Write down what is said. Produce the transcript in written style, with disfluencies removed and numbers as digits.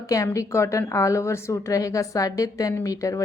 Cambric cotton all over suit رہے گا، 3.5 metre.